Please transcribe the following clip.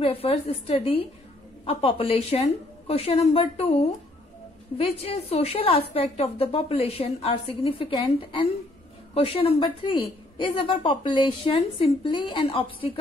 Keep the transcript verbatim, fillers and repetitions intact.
Demographers study a population? Question number two, which social aspect of the population are significant? And question number three, is our population simply an obstacle?